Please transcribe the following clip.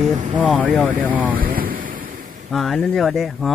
Ha, yo deh, ha, yo. Ha, anu yo deh, ha.